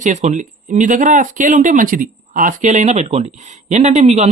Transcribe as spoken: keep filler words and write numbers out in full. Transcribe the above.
చేసుకోండి. మీ దగ్గర స్కేల్ ఉంటే మంచిది, ఆ స్కేల్ అయినా పెట్టుకోండి. ఏంటంటే మీకు.